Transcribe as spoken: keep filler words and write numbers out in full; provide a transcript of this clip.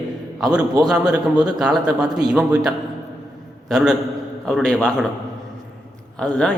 அவர் போகாமல் இருக்கும்போது காலத்தை பார்த்துட்டு இவன் போயிட்டான், கருடன் அவருடைய வாகனம். அதுதான்.